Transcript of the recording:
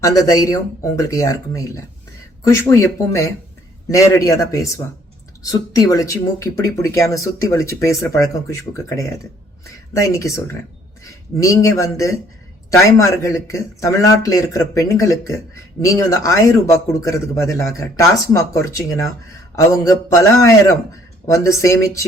அந்த தைரியம் உங்களுக்கு யாருக்குமே இல்லை. குஷ்பு எப்பவுமே நேரடியாக தான் பேசுவா. சுற்றி வளைச்சி மூக்கு இப்படி பிடிக்காம சுற்றி வளைச்சி பேசுகிற பழக்கம் குஷ்புக்கு கிடையாது. தான் இன்னைக்கு சொல்கிறேன். நீங்கள் வந்து தாய்மார்களுக்கு, தமிழ்நாட்டில் இருக்கிற பெண்களுக்கு நீங்கள் வந்து 1000 ரூபாய் கொடுக்கறதுக்கு பதிலாக டாஸ்மாக் குறைச்சிங்கன்னா அவங்க பல ஆயிரம் வந்து சேமிச்சு.